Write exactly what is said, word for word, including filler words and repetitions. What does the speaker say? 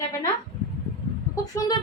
যাবে না। খুব সুন্দর।